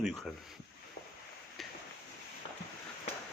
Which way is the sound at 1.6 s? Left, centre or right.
Centre.